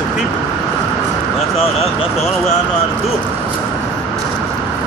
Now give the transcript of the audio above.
People. That's all. That's the only way I know how to do it.